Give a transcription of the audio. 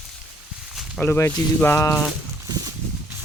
အားလုံးပဲကျေးဇူးပါ။